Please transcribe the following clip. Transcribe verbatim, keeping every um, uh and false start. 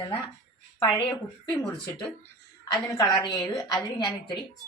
എന്നാൽ പഴയ കുപ്പി മുറിച്ചിട്ട് അതിന് കളർ ചെയ്ത് അതിന് ഞാൻ ഇത്തിരി.